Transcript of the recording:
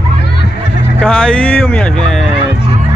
Caiu, minha gente.